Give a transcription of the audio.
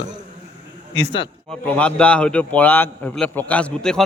ইনষ্টাত। প্ৰভাত দা, হয়তো পৰাগ, সেইফালে প্ৰকাশ, গোটেইখন।